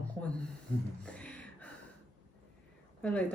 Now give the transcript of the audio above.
คน ก็เลย